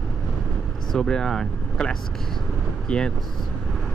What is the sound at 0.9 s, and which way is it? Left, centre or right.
Speech, centre.